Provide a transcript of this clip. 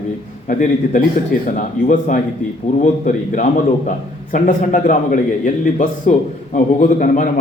ಅದೇ ರೀತಿ ದಲಿತ ಚೇತನ, ಯುವ ಸಾಹಿತಿ, ಪೂರ್ವೋತ್ತರಿ, ಗ್ರಾಮಲೋಕ, ಸಣ್ಣ ಸಣ್ಣ ಗ್ರಾಮಗಳಿಗೆ ಎಲ್ಲಿ ಬಸ್ಸು ಹೋಗೋದಕ್ಕೆ ಅನುಮಾನ.